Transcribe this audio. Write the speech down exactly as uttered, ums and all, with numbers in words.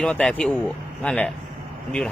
มาแตกที่อู่นั่นแหละมีปัญหา